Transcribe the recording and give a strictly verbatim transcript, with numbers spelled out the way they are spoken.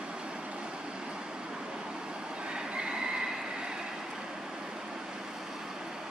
(no speech)